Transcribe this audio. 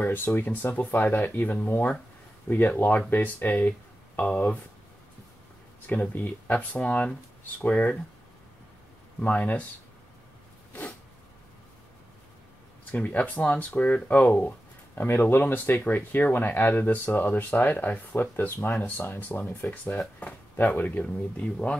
So we can simplify that even more. We get log base a of, it's going to be epsilon squared minus, it's going to be epsilon squared. Oh, I made a little mistake right here when I added this to the other side. I flipped this minus sign, so let me fix that. That would have given me the wrong